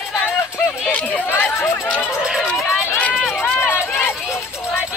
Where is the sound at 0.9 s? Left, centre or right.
Left.